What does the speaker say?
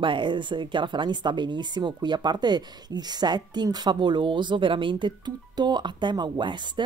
Beh, Chiara Ferragni sta benissimo qui, a parte il setting favoloso, veramente tutto a tema western.